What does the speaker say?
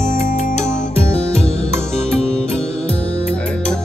Đấy.